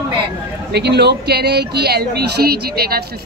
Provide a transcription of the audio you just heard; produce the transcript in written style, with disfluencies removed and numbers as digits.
लेकिन लोग कह रहे हैं कि एलविश ही जीतेगा।